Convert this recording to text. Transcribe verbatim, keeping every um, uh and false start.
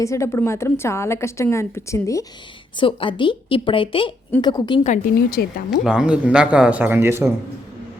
చేసేటప్పుడు మాత్రం చాలా కష్టంగా అనిపించింది. సో అది ఇప్పుడైతే ఇంకా కుకింగ్ కంటిన్యూ చేద్దాము. లాంగ్ ఇందాక సగం చేసావు.